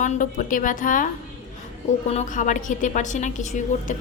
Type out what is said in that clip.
পেটে ব্যথা, ও কোনো খাবার খেতে পারছে না, কিছুই করতে।